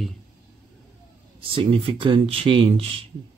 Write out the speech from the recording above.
Significant change.